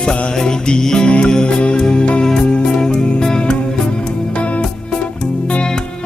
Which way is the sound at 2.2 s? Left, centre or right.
Centre.